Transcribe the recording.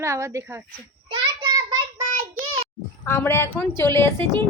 আবার দেখা হচ্ছে। আমরা এখন চলে এসেছি।